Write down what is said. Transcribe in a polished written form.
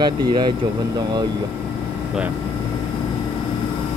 该 delay 9分钟而已啊。对啊。